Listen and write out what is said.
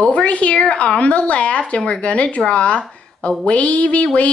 Over here on the left, and we're going to draw a wavy,